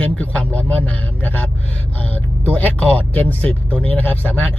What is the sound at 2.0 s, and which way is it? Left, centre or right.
Vehicle, left.